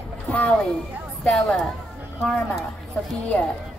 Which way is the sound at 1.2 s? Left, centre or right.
Centre.